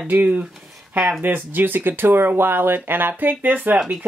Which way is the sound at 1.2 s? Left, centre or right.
Right.